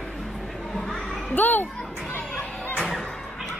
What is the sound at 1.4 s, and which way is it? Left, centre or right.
Speech, left.